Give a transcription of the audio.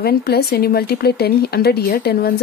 7 plus when you multiply 10 100 here, 10 ones.